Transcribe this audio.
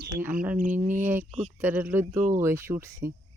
আমরা মিনিয়ে কুত্তারে লই দৌড়ে ছুটছি।